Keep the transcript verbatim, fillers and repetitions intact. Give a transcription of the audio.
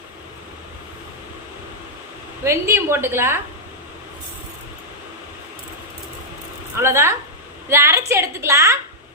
வெந்தயம் போட்டுக்கலாம். அவ்வளோதான். இதை அரைச்சி எடுத்துக்கலாம்.